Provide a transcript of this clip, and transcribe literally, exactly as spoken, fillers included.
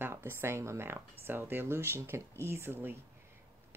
About the same amount. So the illusion can easily